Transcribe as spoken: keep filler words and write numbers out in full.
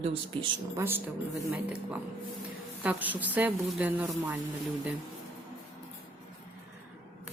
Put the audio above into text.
Успішно. Бачите, вон ведмедик вам. Так що все буде нормально, люди.